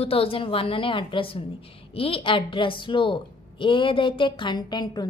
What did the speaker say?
2001 అనే అడ్రస్ ఉంది. ఈ అడ్రస్లో ఏదైతే కంటెంట్